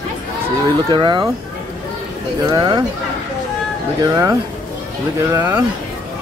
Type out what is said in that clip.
See, we look around. Look around. Look around. Look around.